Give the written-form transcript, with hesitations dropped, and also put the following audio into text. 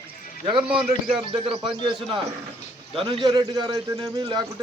జగన్మోహన్ రెడ్డి గారి దగ్గర పనిచేసిన ధనంజయ రెడ్డి గారు అయితేనేమి, లేకుంటే.